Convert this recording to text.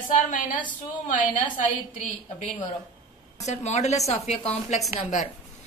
Or minus 2 minus I 3 அப்படின்னு வரும். Modulus of a complex number.